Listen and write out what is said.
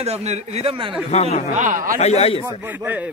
अपने रिदम में आने दो। हाँ, आइए आइए सर।